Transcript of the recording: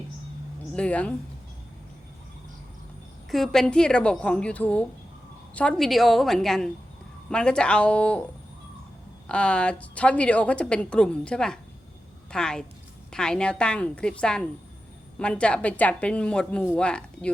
เหลือง คือเป็นที่ระบบของ YouTube short video ก็เหมือนกัน มันก็จะเอา short video ก็จะเป็นกลุ่มใช่ป่ะ ถ่ายแนวตั้งคลิปสั้น มันจะไปจัดเป็นหมวดหมู่อะอยู่